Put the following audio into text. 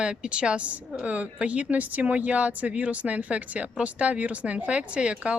Під час вагітності моя, це вірусна інфекція, проста вірусна інфекція, яка